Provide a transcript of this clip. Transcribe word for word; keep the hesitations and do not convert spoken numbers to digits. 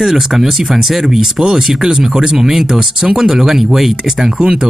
De los cameos y fanservice, puedo decir que los mejores momentos son cuando Logan y Wade están juntos.